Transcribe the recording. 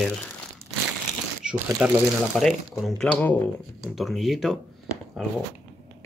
Sujetarlo bien a la pared con un clavo o un tornillito, algo.